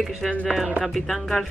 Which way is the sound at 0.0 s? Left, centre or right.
Centre.